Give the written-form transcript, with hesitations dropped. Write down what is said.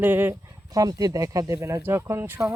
খামতি দেখা দেবে না। যখন।